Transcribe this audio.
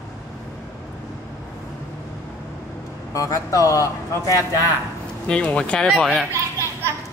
พอคัดต่อเข้าแคบจ้า นี่โอ้โหแค่ไม่พอเนี่ย